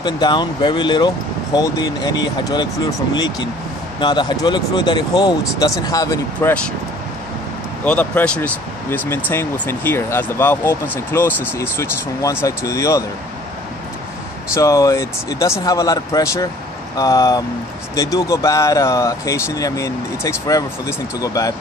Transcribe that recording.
And down, very little, holding any hydraulic fluid from leaking. Now the hydraulic fluid that it holds doesn't have any pressure. All the pressure is maintained within here. As the valve opens and closes, it switches from one side to the other. So it doesn't have a lot of pressure. They do go bad occasionally. I mean, it takes forever for this thing to go bad.